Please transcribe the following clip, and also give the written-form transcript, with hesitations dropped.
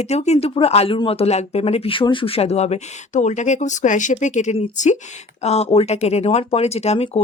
এতেও কিন্তু পুরো আলুর মতো লাগবে, মানে ভীষণ সুস্বাদু হবে। তো ওলটাকে এখন স্কোয়ার শেপে কেটে নিচ্ছি। ওলটা কেটে নেওয়ার পরে যেটা আমি